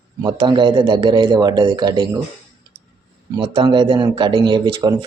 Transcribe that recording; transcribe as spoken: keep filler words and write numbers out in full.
మొత్తానికి అయితే దగ్గర అయితే పడ్డది కటింగ్. మొత్తానికి అయితే నేను కటింగ్ చేయించుకొని.